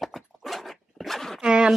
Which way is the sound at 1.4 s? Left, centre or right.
Right.